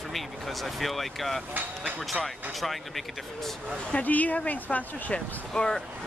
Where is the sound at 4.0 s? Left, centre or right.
Left.